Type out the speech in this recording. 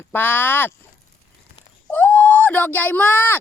ปาด โอ้ ดอกใหญ่มาก